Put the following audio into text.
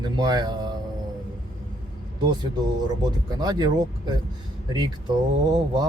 Немає досвіду роботи в Канаді рік, то вам.